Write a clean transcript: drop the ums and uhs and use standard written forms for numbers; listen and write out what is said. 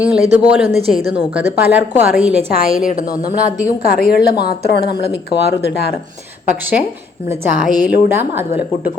നിങ്ങൾ ഇതുപോലെ ഒന്ന് ചെയ്ത് നോക്കുക. അത് പലർക്കും അറിയില്ല ചായയിലിടുന്നു. നമ്മൾ അധികം കറികളിൽ മാത്രമാണ് നമ്മൾ മിക്കവാറും ഇതിടാറ്. പക്ഷേ നമ്മൾ ചായയിലും ഇടാം, അതുപോലെ പുട്ട്.